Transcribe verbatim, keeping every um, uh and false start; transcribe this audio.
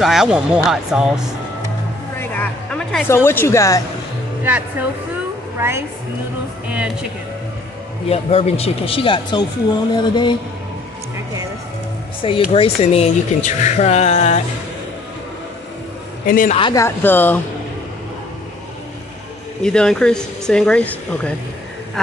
I want more hot sauce. What I got? I'm gonna try tofu. So What you got? I got tofu, rice, noodles, and chicken. Yep, bourbon chicken. She got tofu on the other day. Okay. Let's Say your grace, and then you can try. And then I got the. You done, Chris? Saying grace? Okay.